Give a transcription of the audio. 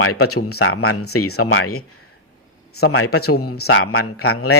มัยประชุมสามัญ4สมัย สมัยประชุมสามัญครั้งแร